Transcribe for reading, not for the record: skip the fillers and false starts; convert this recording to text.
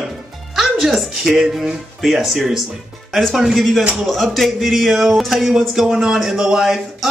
I'm just kidding. But yeah, seriously. I just wanted to give you guys a little update video, tell you what's going on in the life